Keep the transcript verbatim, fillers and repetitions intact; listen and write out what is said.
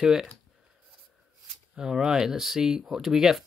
To it. All right, let's see. What do we get?